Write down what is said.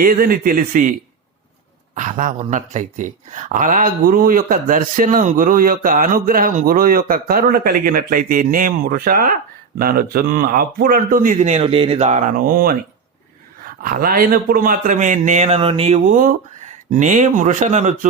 లేదని తెలిసి అలా ఉన్నట్లయితే, అలా గురువు యొక్క దర్శనం, గురువు యొక్క అనుగ్రహం, గురువు యొక్క కరుణ కలిగినట్లయితే నే మృష నను అప్పుడు అంటుంది ఇది నేను లేని దానను అని. అలా అయినప్పుడు మాత్రమే నేనను నీవు నే మృషననుచు.